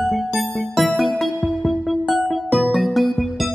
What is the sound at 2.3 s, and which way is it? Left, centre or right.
Music, centre.